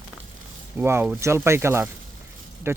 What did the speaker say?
Wow, জলপাই colour. এটা।